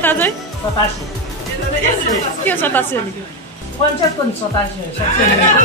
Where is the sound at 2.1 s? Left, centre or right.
Centre.